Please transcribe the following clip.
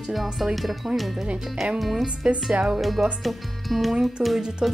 Da nossa leitura conjunta, gente. É muito especial, eu gosto muito de todos.